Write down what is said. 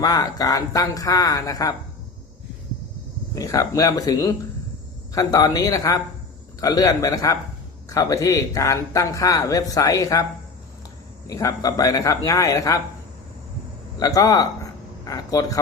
ว่าการตั้งค่านะครับ นี่ครับ เมื่อมาถึง ขั้นตอนนี้นะครับ ก็เลื่อนไปนะครับ เข้าไปที่การตั้งค่าเว็บไซต์ครับ นี่ครับก็ไปนะครับง่ายนะครับ แล้วก็ กดค